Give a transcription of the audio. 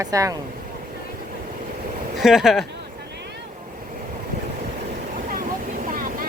สั่ง 60 บาทนะ